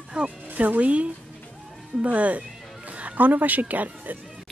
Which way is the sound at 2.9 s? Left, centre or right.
Right.